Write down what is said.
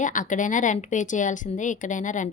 అక్కడైనా rent pay చేయాల్సిందే, ఇక్కడైనా రెంట్.